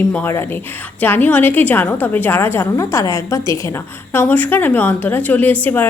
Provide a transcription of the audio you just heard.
মহারানী। জানি অনেকে জানো, তবে যারা জানো না তারা একবার দেখে নাও। নমস্কার, আমি অন্তরা, চলে এসেছি।